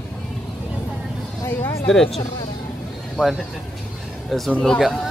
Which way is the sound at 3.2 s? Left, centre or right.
Centre.